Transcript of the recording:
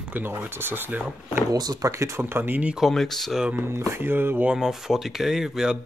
Genau, jetzt ist das leer. Ein großes Paket von Panini Comics, viel Warhammer 40k. Wer